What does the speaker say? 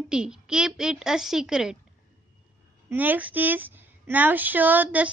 Keep it a secret. Next is now show the